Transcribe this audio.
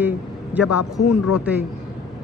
जब आप खून रोते।